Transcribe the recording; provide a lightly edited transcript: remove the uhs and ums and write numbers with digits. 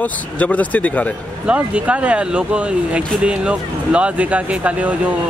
ज़बरदस्ती दिखा रहे हैं। लॉस दिखा रहे हैं लोगों, एक्चुअली इन लोग लॉस दिखा के खाली वो जो।